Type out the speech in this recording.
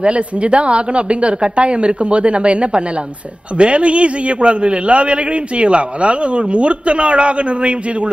வேலை செஞ்சுதான் ஆகணும் அப்படிங்கிற ஒரு கட்டாயம் இருக்கும்போது நம்ம என்ன பண்ணலாம் சார்? வேலையே செய்யக்கூடாது இல்லை, எல்லா வேலைகளையும் செய்யலாம். அதாவது ஒரு முகூர்த்த நாளாக நிர்ணயம் செய்து கொள்ள.